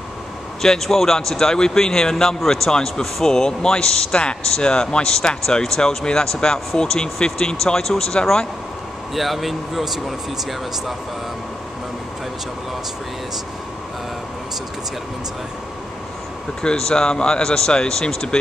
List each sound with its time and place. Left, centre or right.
0.6 s speech: centre
9.1 s speech: centre
16.6 s speech: centre